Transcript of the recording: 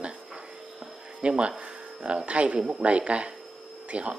Này. Nhưng mà thay vì múc đầy ca thì họ.